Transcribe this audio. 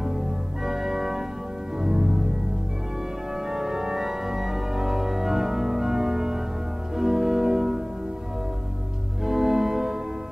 (no speech)